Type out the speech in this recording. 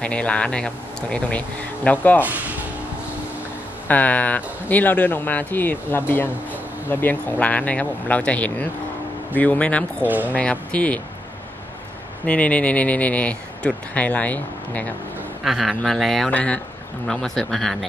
ายในร้านนะครับ ตรงนี้แล้วก็ นี่เราเดินออกมาที่ระเบียงของร้านนะครับผมเราจะเห็น วิวแม่น้ำโขงนะครับที่ นี่นี่นี่นี่นี่นี่จุดไฮไลท์นะครับ อาหารมาแล้วนะฮะน้องๆมาเสิร์ฟอาหารแ